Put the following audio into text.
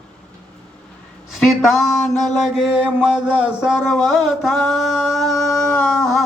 सीता न लगे मज सर्वथा.